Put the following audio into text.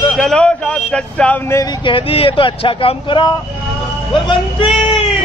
चलो साहब, जज साहब ने भी कह दी, ये तो अच्छा काम करा।